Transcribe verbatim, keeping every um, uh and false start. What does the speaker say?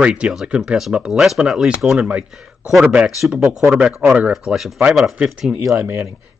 Great deals. I couldn't pass them up. And last but not least, going in my quarterback, Super Bowl quarterback autograph collection, five out of fifteen Eli Manning.